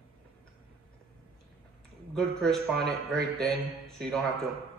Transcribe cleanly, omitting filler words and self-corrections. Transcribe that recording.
Good crisp on it, very thin, so you don't have to.